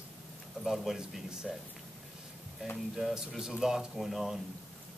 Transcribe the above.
about what is being said. And so there's a lot going on.